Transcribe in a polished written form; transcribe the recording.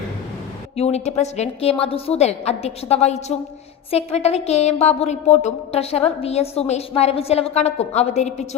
Unit president K Madhusoodanan അധ്യക്ഷത വഹിച്ചു. Secretary K M. Babu റിപ്പോർട്ടും treasurer VS. Sumesh വരവ് ചെലവ് കണക്കും അവതരിപ്പിച്ചു.